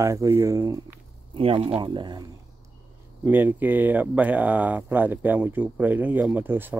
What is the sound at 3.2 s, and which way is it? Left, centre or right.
Speech, centre.